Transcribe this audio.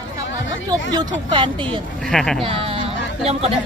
ជួប YouTube fan ទៀតចាខ្ញុំក៏អ្នក។